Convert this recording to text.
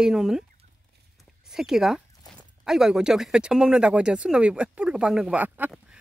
이놈은 새끼가. 아이고 아이고, 저 먹는다고 저 순놈이 뿔로 박는 거 봐.